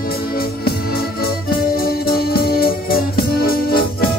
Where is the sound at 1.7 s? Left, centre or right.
Left.